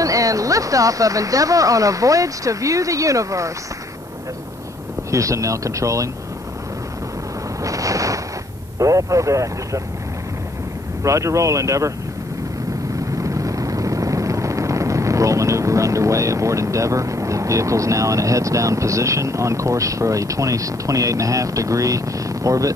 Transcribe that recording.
And liftoff of Endeavour on a voyage to view the universe. Houston now controlling. Roll program, Houston. Roger, roll, Endeavour. Roll maneuver underway aboard Endeavour. The vehicle's now in a heads-down position on course for a 28.5 degree orbit.